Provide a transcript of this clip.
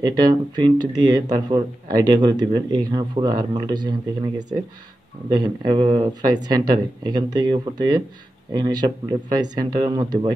এটা প্রিন্ট দিয়ে তারপর আইডিয়া করে দিবেন। এইখানে পুরো আর্মহোলটা এখান থেকে এখানে গেছে, দেখেন প্রায় সেন্টারে, এখান থেকে উপর থেকে এখানে হিসাব করলে প্রায় সেন্টারের মধ্যে বা।